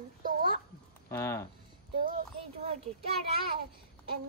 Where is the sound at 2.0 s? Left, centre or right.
Right.